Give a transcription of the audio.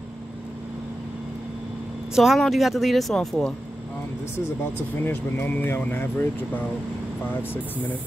So how long do you have to leave this on for? This is about to finish, but normally on average about 5-6 minutes.